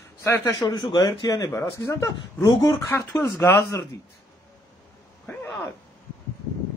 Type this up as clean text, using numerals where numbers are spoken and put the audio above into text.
საერთაშორისო გაერთიანება რას გიზამთ და როგორ ქართველს გაზრდით? აი.